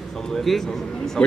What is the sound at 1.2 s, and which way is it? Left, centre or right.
Speech, centre.